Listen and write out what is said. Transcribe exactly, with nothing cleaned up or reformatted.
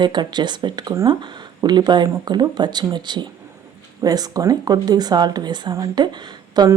Cut చేసి పెట్టుకున్న ఉల్లిపాయ ముక్కలు, పచ్చిమిర్చి వేసుకొని కొద్దిగా సాల్ట్ వేసామంటే తొందర.